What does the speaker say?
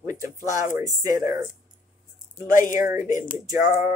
With the flowers that are layered in the jar.